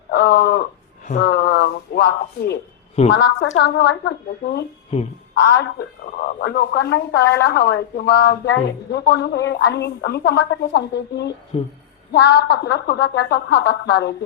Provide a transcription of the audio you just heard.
वागतीये. मला अक्षरशः म्हणजे वाईट वाटलं की आज लोकांनाही कळायला हवंय किंवा जे कोणी हे, आणि मी 100% सांगते की ह्या पत्रात सुद्धा त्याचाच हात असणार आहे.